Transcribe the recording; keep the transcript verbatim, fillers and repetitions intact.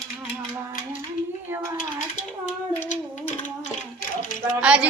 વાયાને વાટ વાળો. આજે.